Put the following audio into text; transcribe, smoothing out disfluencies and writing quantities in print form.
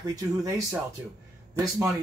To who they sell to. This money.